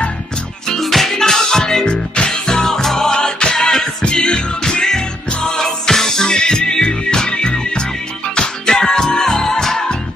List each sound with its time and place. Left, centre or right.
0.7 s music: centre
1.9 s music: left
2.8 s music: centre
3.1 s music: left